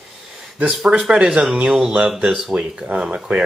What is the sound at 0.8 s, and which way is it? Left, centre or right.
Speech, right.